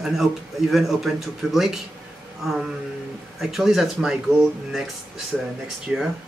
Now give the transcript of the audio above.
And even open to public. Actually, that's my goal next year.